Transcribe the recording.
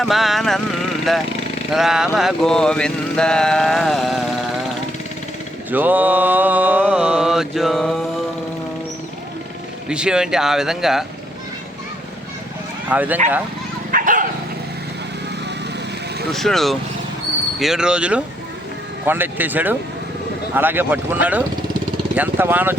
పరమానంద రామ గోవింద జో జో. విషయం ఏంటి, ఆ విధంగా కృష్ణుడు 7 రోజులు కొండ ఎత్తేసాడు, అలాగే పట్టుకున్నాడు. ఎంత వాన.